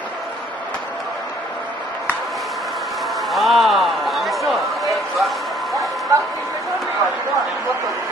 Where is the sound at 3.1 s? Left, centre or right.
Centre.